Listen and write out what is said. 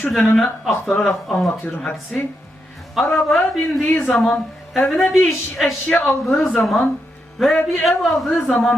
Şu döneme aktararak anlatıyorum hadisi. Arabaya bindiği zaman, evine bir eşya aldığı zaman veya bir ev aldığı zaman.